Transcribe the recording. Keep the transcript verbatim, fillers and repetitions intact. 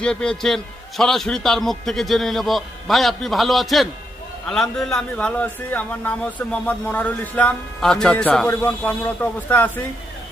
পেয়েছেন, সরাসরি তার মুখ থেকে জেনে নেব। ভাই, আপনি ভালো আছেন? আলহামদুলিল্লাহ, আমি ভালো আছি। আমার নাম হচ্ছে মোহাম্মদ মনারুল ইসলাম। আমি আচ্ছা, আচ্ছা। এসে পরিবহন কর্মরত অবস্থায় আছি।